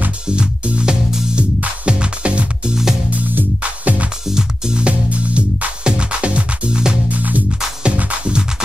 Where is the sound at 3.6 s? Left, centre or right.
Right.